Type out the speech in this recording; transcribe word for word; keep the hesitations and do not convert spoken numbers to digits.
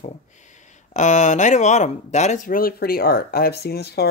Cool. Uh, Night of Autumn. That is really pretty art. I have seen this card.